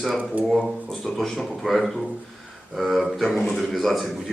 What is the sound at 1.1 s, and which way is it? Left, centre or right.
Speech, centre.